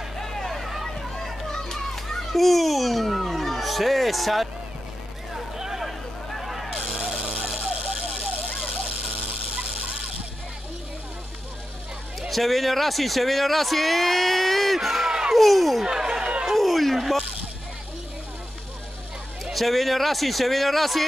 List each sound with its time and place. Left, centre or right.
0.2 s vehicle: centre
0.9 s children playing: centre
2.3 s a sound: centre
5.3 s vehicle: centre
7.0 s a sound: right
12.2 s speech: centre
15.0 s crowd: centre
15.3 s speech: centre
15.8 s chatter: centre
16.4 s a sound: centre
19.5 s speech: centre